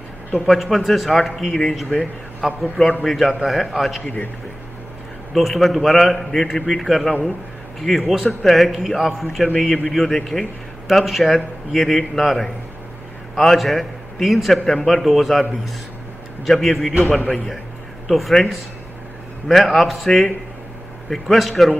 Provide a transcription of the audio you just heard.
तो 55 से 60 की रेंज में आपको प्लॉट मिल जाता है आज की डेट में। दोस्तों, मैं दोबारा डेट रिपीट कर रहा हूँ क्योंकि हो सकता है कि आप फ्यूचर में ये वीडियो देखें तब शायद ये रेट ना रहे। आज है 3 सितंबर 2020 जब ये वीडियो बन रही है। तो फ्रेंड्स, मैं आपसे रिक्वेस्ट करूँगा।